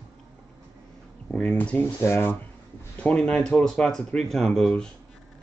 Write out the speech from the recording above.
Random team style. 29 total spots of 3 combos.